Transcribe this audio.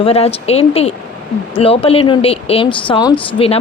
యువరాజ్, ఏంటి లోపలి నుండి ఏం సౌండ్స్?